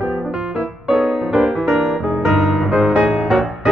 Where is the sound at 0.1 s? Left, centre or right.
Centre.